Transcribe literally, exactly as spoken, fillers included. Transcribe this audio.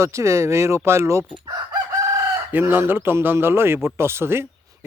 వచ్చి వె- వెయ్యి రూపాయల లోపు, ఎనిమిది వందలు తొమ్మిది వందల్లో ఈ బుట్ట వస్తుంది.